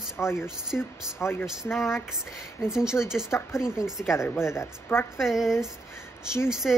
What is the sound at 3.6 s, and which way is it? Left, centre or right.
Speech, centre.